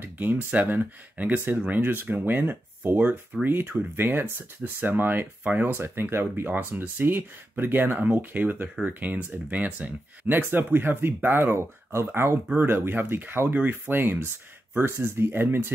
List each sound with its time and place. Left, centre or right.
0.0 s speech: right
5.9 s speech: right
11.5 s speech: right
14.8 s speech: right